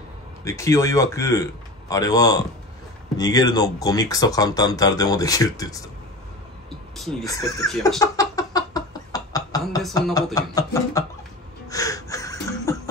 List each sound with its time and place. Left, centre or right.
0.4 s speech: centre
7.0 s speech: centre
7.2 s speech: centre
8.0 s a sound: centre
10.1 s speech: centre
11.7 s a sound: centre